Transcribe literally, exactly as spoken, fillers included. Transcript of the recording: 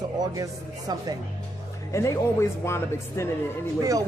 To August something. And they always wind up extending it anyway. They.